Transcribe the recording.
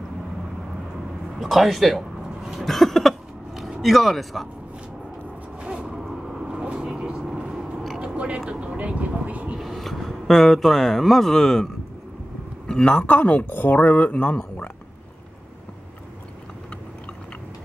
返してよ。いかがですか？美味しいです。チョコレートとオレンジが美味しいです。まず中のこれ何なのこれ。